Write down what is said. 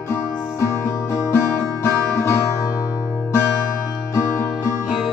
You